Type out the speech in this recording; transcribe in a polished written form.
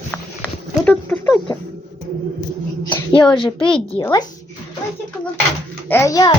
Вы тут постойте. Я уже переоделась. Ось як я.